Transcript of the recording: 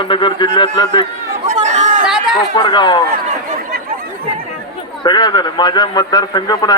नगर जिल्ह्यातलं ते कोपरगाव सगळ्या झालं. माझ्या मतदारसंघ पण.